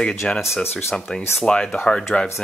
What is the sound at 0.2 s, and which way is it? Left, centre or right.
Speech, centre.